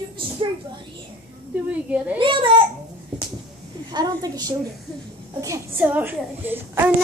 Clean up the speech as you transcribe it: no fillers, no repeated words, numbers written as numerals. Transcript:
Straight body. Did we get it? Nailed it! I don't think I showed it. Okay, so our